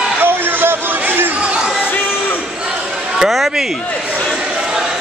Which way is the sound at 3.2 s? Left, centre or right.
Centre.